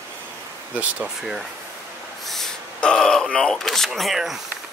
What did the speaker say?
This stuff here. Oh no, this one here.